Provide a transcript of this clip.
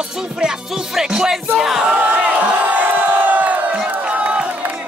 Sufre a su frecuencia.